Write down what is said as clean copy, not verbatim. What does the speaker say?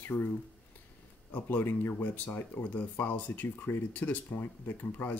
Through uploading your website or the files that you've created to this point that comprise